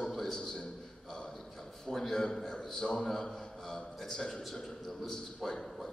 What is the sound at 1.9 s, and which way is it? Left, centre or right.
A man's voice, centre.